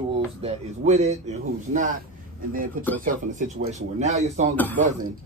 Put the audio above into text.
That is with it and who's not, and then put yourself in a situation where now your song is buzzing.